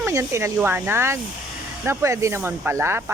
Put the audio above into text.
Naman yan pinaliwanag na pwede naman pala.